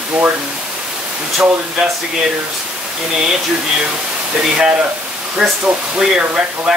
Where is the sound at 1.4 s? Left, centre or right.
Centre.